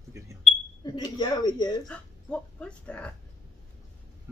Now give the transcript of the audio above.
Look at him. Yeah, he is. What was that?